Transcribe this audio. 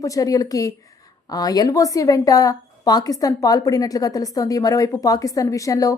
చర్యలకి LOC వెంట పాకిస్తాన్ పాల్పడినట్లుగా తెలుస్తోంది. మరోవైపు పాకిస్తాన్ విషయంలో